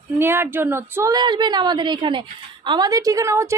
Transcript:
নেয়ার জন্য চলে আসবেন আমাদের এখানে। আমাদের ঠিকানা হচ্ছে।